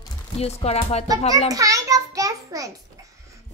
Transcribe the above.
Use করা হয়। তো ভাবলাম Kind of different.